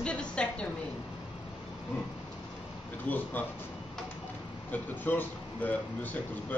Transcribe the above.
Vivisector mean? It was at first the vivisectors.